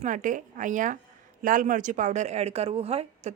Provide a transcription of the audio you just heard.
માટે અહીંયા લાલ મરચું પાવડર એડ કરવું હોય તો.